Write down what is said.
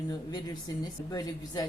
Verirsiniz. Böyle güzel.